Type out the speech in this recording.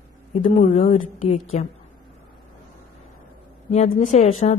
ഇത് മുഴുവൻ ഉരുട്ടി വെക്കാം. ഇനി അതിന് ശേഷം